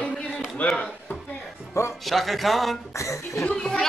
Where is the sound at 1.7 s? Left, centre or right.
Left.